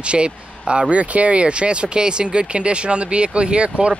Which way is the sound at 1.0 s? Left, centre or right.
Right.